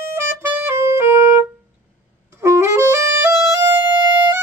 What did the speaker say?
(no speech)